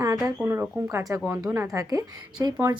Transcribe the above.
আদার কোনো রকম কাঁচা গন্ধ না থাকে সেই পর্যায়ে।